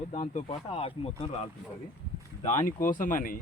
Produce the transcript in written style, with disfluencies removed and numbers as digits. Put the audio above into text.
దాంతోపాటు ఆ ఆకు మొత్తం రాలుతుంటుంది. దానికోసమని.